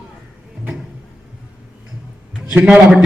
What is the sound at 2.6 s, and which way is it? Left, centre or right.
Speech, centre.